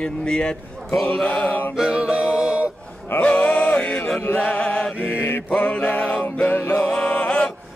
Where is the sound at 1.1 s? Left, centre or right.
Left.